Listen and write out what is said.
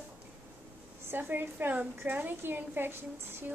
Suffered from chronic ear infections. She